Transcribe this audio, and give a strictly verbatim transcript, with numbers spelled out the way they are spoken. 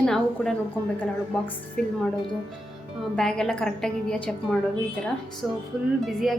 ನಾವು ಕೂಡ ನೋಡ್ಕೊಬೇಕಲ್ಲ, ಅವಳು ಬಾಕ್ಸ್ ಫಿಲ್ ಮಾಡೋದು, ಬ್ಯಾಗೆಲ್ಲ ಕರೆಕ್ಟಾಗಿದೆಯಾ ಚೆಕ್ ಮಾಡೋದು, ಈ ಥರ. So full ಬ್ಯುಸಿಯಾಗಿ.